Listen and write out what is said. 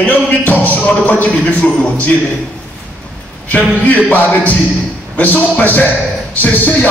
Animuonyam bi tɔ so na ɔde kɔgye biribi firi obi hɔ. Tie me. Hwɛ me yie paa na tie. Mese wopɛ sɛ seesei.